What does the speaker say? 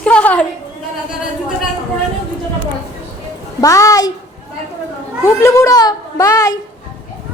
By খুবলু বুড়ো, by.